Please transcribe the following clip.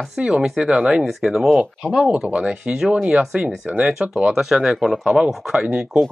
安いお店ではないんですけども、卵とかね、非常に安いんですよね。ちょっと私はね、この卵を買いに行こう。